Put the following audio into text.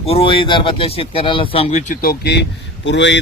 पूर्व विदर्भातल्या शेतकऱ्याला सांगू इच्छितो की पूर्व.